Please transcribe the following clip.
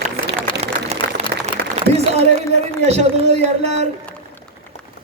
Biz Alevilerin yaşadığı yerler.